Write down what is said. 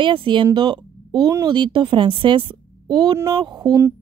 Voy haciendo un nudito francés uno junto.